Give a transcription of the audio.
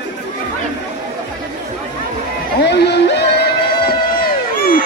Oi, oi, oi.